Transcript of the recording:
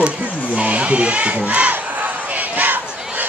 Kiki on for the extra point.